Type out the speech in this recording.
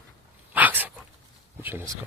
Максику. Нічого не сказав.